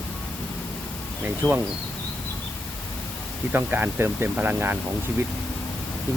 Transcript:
ในช่วง ที่ต้องการเติมเต็มพลังงานของชีวิต